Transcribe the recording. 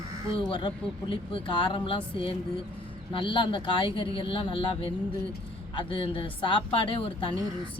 உப்பு, உரப்பு, புளிப்பு, காரம்லாம் சேர்ந்து நல்லா அந்த காய்கறிகள்லாம் நல்லா வெந்து அது அந்த சாப்பாடே ஒரு தனி ருசி.